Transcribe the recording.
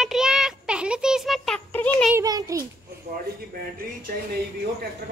Battery है पहले तो इसमें ट्रैक्टर की नई बैटरी। और गाड़ी की बैटरी चाहे नई भी हो, ट्रैक्टर।